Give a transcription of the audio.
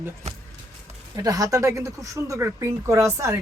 এটা হাতাটা কিন্তু খুব সুন্দর করে প্রিন্ট করা আছে। আর।